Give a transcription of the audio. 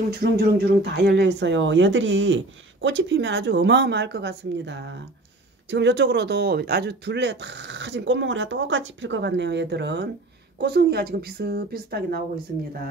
주렁주렁주렁 다 열려 있어요. 얘들이 꽃이 피면 아주 어마어마할 것 같습니다. 지금 이쪽으로도 아주 둘레 다 지금 꽃몽오리가 똑같이 필 것 같네요. 얘들은 꽃송이가 지금 비슷비슷하게 나오고 있습니다.